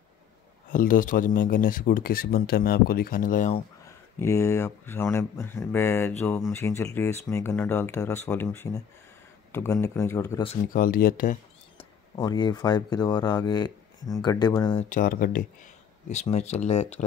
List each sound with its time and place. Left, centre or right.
0.7 s speech: left
3.8 s speech: centre
10.5 s speech: left
12.2 s speech: centre
14.9 s speech: left